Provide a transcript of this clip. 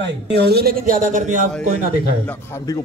हो रही है, लेकिन ज्यादा गर्मी आप कोई ना दिखाए। खावड़ी को।